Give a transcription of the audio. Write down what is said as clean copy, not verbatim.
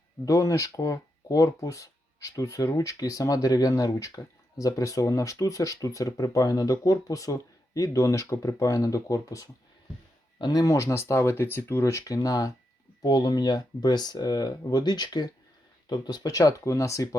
Донишко, корпус, штуцер ручки і сама дерев'яна ручка. Запресована в штуцер, штуцер припаяно до корпусу і донишко припаяно до корпусу. Не можна ставити ці турочки на полум'я без водички. Тобто спочатку насипали.